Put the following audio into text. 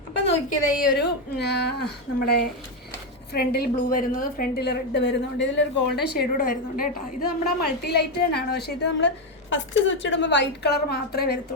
അപ്പം നോക്കിയത് ഈ ഒരു നമ്മുടെ ഫ്രണ്ടിൽ ബ്ലൂ വരുന്നത്, ഫ്രണ്ടിൽ റെഡ് വരുന്നുണ്ട്, ഇതിലൊരു ഗോൾഡൻ ഷെയ്ഡ് കൂടെ വരുന്നുണ്ട് കേട്ടോ. ഇത് നമ്മുടെ മൾട്ടി ലൈറ്റ് തന്നെയാണ്. പക്ഷേ ഇത് നമ്മൾ ഫസ്റ്റ് സ്വിച്ച് ഇടുമ്പോൾ വൈറ്റ് കളർ മാത്രമേ വരത്തുള്ളൂ.